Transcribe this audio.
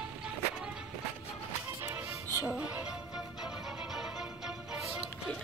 So, yeah.